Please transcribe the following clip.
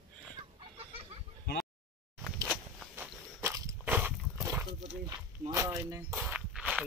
छत्रपति महाराज ने।